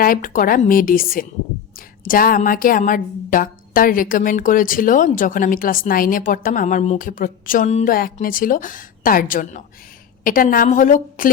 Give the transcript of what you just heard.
করা মেডিসিন, যা আমাকে আমার ডাক্তার রেকমেন্ড করেছিল যখন আমি ক্লাস 9-এ পড়তাম। আমার মুখে প্রচণ্ড অ্যাকনে ছিল, তার জন্য। এটার নাম হলো।